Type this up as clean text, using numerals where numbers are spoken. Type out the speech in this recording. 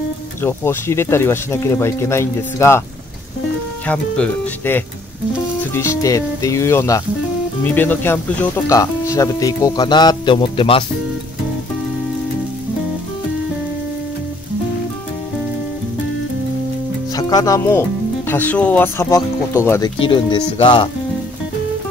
情報を仕入れたりはしなければいけないんですが、キャンプして釣りしてっていうような海辺のキャンプ場とか調べていこうかなって思ってます。魚も多少はさばくことができるんですが、